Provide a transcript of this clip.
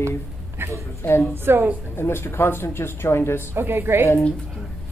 And So, Mr. Constant just joined us. Okay, great. And